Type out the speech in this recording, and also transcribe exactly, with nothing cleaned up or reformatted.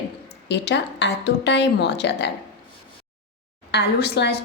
এটা এতটাই মজাদার। আলুর স্লাইস।